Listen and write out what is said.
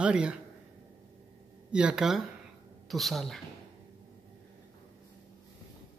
Área. Y acá tu sala.